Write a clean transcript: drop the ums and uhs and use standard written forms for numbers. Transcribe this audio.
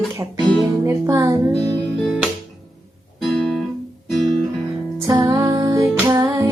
แค่เพียงในฝัน เธอเคย